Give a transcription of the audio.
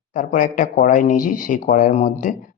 তারপর একটা কড়াই নিয়েছি, সেই কড়াইয়ের মধ্যে।